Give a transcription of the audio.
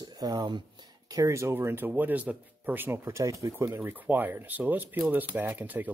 Carries over into what is the personal protective equipment required. So let's peel this back and take a